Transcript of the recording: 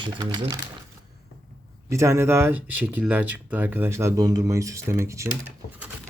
Poşetimizin. Bir tane daha şekiller çıktı arkadaşlar dondurmayı süslemek için.